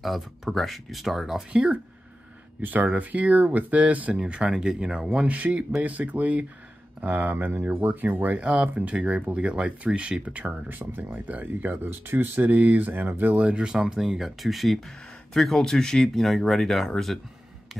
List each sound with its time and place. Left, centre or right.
0.0 s speech: centre
1.5 s speech: right
2.6 s speech: right
4.2 s speech: centre
10.8 s speech: right
11.8 s speech: right
13.7 s speech: centre